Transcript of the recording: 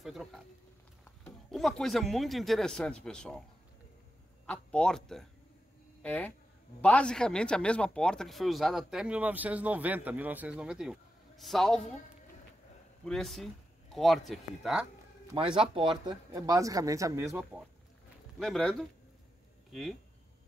Foi trocada. Uma coisa muito interessante, pessoal. A porta é basicamente a mesma porta que foi usada até 1990, 1991. Salvo por esse corte aqui, tá? Mas a porta é basicamente a mesma porta. Lembrando que